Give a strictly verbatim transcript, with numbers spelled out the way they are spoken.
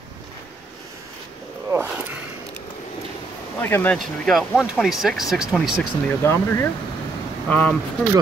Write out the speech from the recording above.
Like I mentioned, we got one twenty-six, six twenty-six on the odometer here. Um, we're gonna go